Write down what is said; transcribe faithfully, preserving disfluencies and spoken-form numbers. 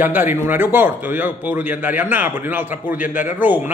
Andare in un aeroporto, io ho paura di andare a Napoli, un altro ha paura di andare a Roma, un